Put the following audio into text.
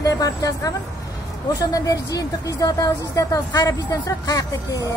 Эле барып жазганмын. Ошондон бери жыйынтык издеп атабыз, издеп атабыз. Кайра бизден сурайт, каякта экен.